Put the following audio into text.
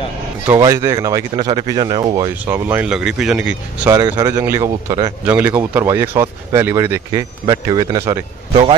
तो गाइस देखना भाई कितने सारे पिजन है। ओ भाई सब लाइन लग रही पिजन की, सारे के सारे जंगली कबूतर है। जंगली कबूतर भाई एक साथ पहली बार देखे बैठे हुए इतने सारे। तो।